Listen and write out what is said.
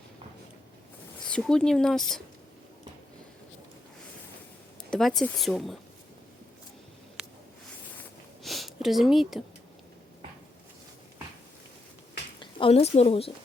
Сьогодні в нас 27. Розумієте? А у нас морози.